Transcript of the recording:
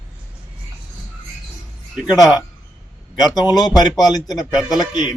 ఇక్కడ గతంలో పరిపాలించిన పెద్దలకి